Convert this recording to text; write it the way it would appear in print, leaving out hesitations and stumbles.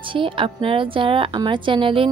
আপনারা যারা আমার চ্যানেলে